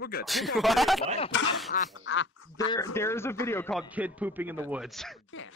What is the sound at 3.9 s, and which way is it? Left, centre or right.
Speech, centre.